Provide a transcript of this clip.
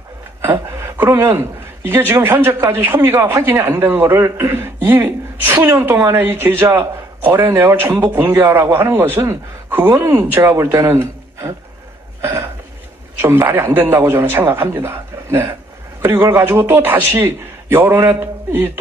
그러면 이게 지금 현재까지 혐의가 확인이 안 된 거를 이 수년 동안의 이 계좌 거래 내역을 전부 공개하라고 하는 것은 그건 제가 볼 때는 좀 말이 안 된다고 저는 생각합니다. 네. 그리고 이걸 가지고 또 다시 여론에 이